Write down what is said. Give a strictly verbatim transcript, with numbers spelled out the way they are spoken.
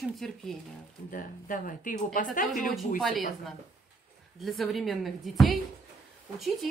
Терпению. Да, давай, ты его поставь Это тоже и очень полезно для современных детей. Учить.